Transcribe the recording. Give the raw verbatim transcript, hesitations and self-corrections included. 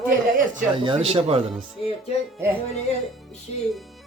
Böyle Ha, yarış yapardınız. Evet, öyle şey.